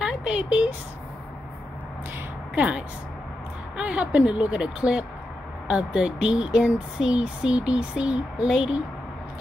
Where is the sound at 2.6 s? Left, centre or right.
Centre.